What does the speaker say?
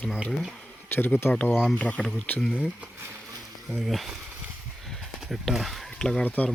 చెరుకు తోట ఓనర్ అక్కడికి వచ్చింది. ఇట్లా కడతారు.